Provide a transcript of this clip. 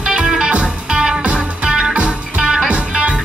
(no speech)